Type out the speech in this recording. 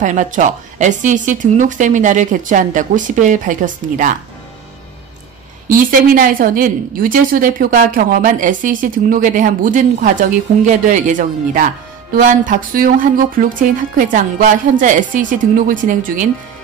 발맞춰 SEC 등록 세미나를 개최한다고 10일 밝혔습니다. 이 세미나에서는 유재수 대표가 경험한 SEC 등록에 대한 모든 과정이 공개될 예정입니다. 또한 박수용 한국 블록체인 학회장과 현재 SEC 등록을 진행 중인